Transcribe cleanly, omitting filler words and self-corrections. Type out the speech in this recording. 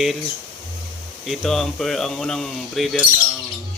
Ito ang unang breeder ng